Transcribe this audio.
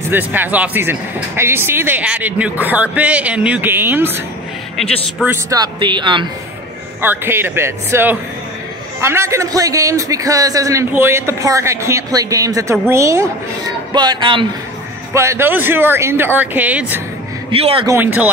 This past off season. As you see, they added new carpet and new games and just spruced up the arcade a bit. So I'm not gonna play games because as an employee at the park, I can't play games. It's a rule. But those who are into arcades, you are going to